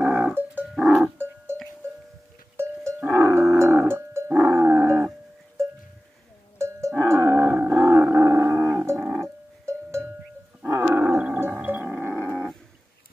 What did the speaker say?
(no speech)